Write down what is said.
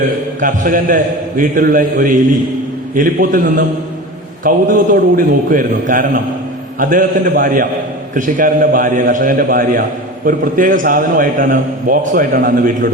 കർഷകന്റെ വീട്ടിലുള്ള ഒരു എലിപ്പൊത്തിൽ നിന്നും കൗതുകത്തോടുകൂടി നോക്കുകയായിരുന്നു. കാരണം അദ്ദേഹത്തിന്റെ ഭാര്യ, കൃഷിക്കാരന്റെ ഭാര്യ, കർഷകന്റെ ഭാര്യ ഒരു പ്രത്യേക സാധനമായിട്ടാണ്, ബോക്സുമായിട്ടാണ് അന്ന് വീട്ടിലോട്ട്.